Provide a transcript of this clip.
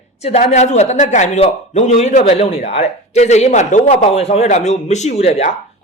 စစ်သားများစုကသေနတ်ကိုင်ပြီးတော့လုံခြုံရေးအတွက်ပဲလုပ်နေတာတဲ့။ကယ်ဆယ်ရေးမှာလုံးဝပါဝင်ဆောင်ရွက်တာမျိုးမရှိဘူးတဲ့ဗျာ။